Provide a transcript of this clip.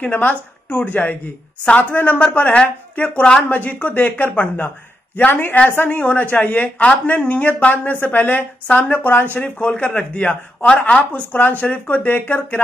नमाज टूट जाएगी। सातवें नंबर पर है कि कुरान मजीद को देखकर पढ़ना, यानी ऐसा नहीं होना चाहिए आपने नियत बांधने से पहले सामने कुरान शरीफ खोलकर रख दिया और आप उस कुरान शरीफ को देखकर।